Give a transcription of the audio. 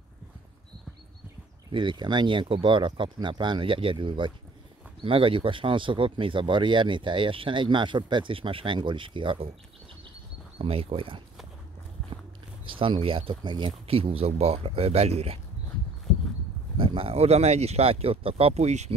Vilike, menj ilyenkor balra a kapunál, pláne, hogy egyedül vagy. Megadjuk a sanszot, ott mész a barriernél teljesen, egy másodperc és már Svengol is kihaló. Amelyik olyan. Ezt tanuljátok meg, ilyenkor kihúzok balra, belülre. Mert már oda megy, és látja ott a kapu is.